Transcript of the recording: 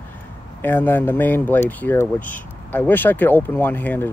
And then the main blade here, which I wish I could open one-handed.